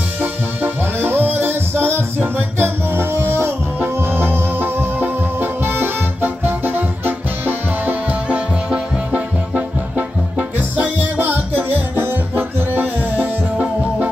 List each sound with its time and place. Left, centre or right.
0.2 s music: right
11.0 s music: right